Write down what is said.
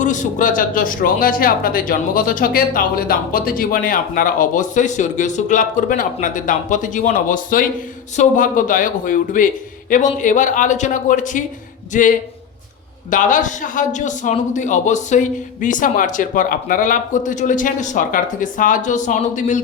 Shukracharya strong আছে আপনাদের জন্মগত ছকে, তাহলে দাম্পত্য জীবনে আপনারা অবশ্যই স্বর্গীয় সুখ লাভ করবেন। আপনাদের দাম্পত্য জীবন অবশ্যই সৌভাগ্যদায়ক হয়ে উঠবে। এবং এবার আলোচনা করছি যে দাদার সাহায্য সহানুভূতি অবশ্যই 20শে মার্চের পর আপনারা লাভ করতে চলেছেন। সরকার থেকে সাহায্য সহানুভূতি।